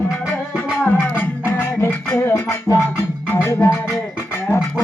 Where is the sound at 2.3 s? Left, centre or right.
Left.